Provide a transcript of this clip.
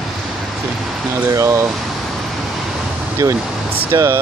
See, now they're all doing stuff.